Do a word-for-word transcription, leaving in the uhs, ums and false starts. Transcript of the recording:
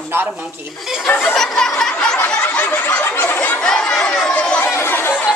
Not a monkey.